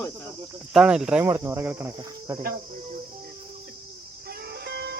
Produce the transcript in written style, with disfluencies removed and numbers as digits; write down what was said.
ತಾಣ ಇಲ್ಲಿ ಟ್ರೈ ಮಾಡ್ತೀನಿ ಹೊರಗೆ ಕಣಕ ಕಟ್ಟಿಗೆ.